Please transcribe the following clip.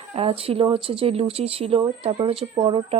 ছিল হচ্ছে যে লুচি ছিল, তারপর হচ্ছে পরোটা।